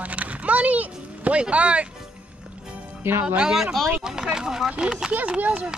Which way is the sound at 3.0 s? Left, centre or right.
Right.